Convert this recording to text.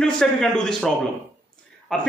Step you can do this problem.